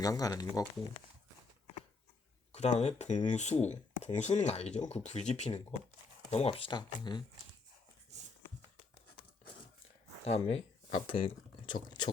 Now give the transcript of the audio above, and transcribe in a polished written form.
중요한 건 아닌 것 같고. 그 다음에 봉수. 봉수는 알죠? 그 불 지피는 거. 넘어갑시다. 그 다음에 적.